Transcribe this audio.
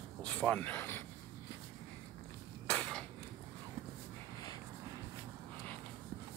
It was fun.